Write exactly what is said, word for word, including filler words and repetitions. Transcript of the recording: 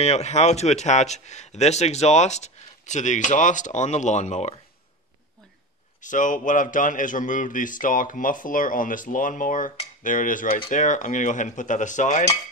Out how to attach this exhaust to the exhaust on the lawnmower. So what I've done is removed the stock muffler on this lawnmower. There it is right there. I'm gonna go ahead and put that aside.